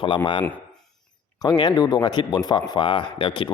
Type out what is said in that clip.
ทรมาน เขาแงนดูดวงอาทิตย์บนฟากฟ้าแล้วคิด